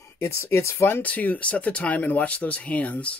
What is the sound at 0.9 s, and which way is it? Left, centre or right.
Speech, left.